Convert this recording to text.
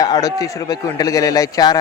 38 रुपये क्विंटल गेलेला आहे. चार.